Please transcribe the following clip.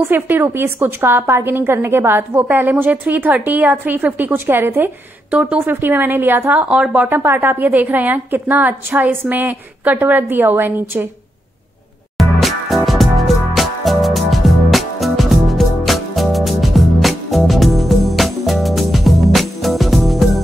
250 rupees कुछ का bargaining करने के बाद। वो पहले मुझे 330 या 350 कुछ कह रहे थे, तो 250 में मैंने लिया था। और बॉटम पार्ट आप ये देख रहे हैं कितना अच्छा इसमें कटवर्क दिया हुआ है नीचे।